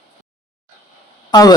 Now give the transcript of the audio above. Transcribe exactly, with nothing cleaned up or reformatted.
അവർ.